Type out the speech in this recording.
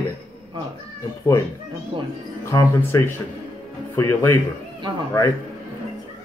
Employment. Employment. Compensation for your labor. Uh-huh. Right?